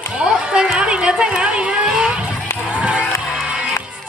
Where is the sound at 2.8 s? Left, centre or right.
Right.